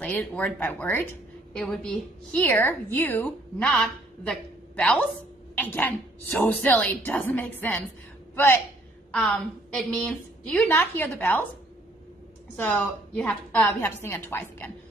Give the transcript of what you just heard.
It word by word, it would be hear you not the bells. Again, so silly, doesn't make sense. But it means, do you not hear the bells? So we have to sing that twice again.